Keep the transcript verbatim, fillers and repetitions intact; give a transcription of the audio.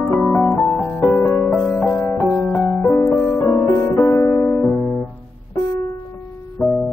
(no speech)